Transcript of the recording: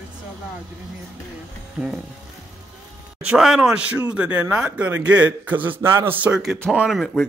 It's so loud, you didn't hear it. Trying on shoes that they're not going to get because it's not a circuit tournament we're